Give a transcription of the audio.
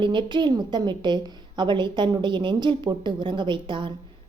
நெற்றியில் முத்தமிட்டு அவளை தன்னுடைய நெஞ்சில் போட்டு உறங்க வைத்தான்.